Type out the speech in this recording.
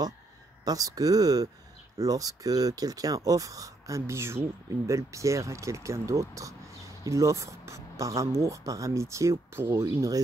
Parce que lorsque quelqu'un offre un bijou, une belle pierre à quelqu'un d'autre, il l'offre par amour, par amitié ou pour une raison.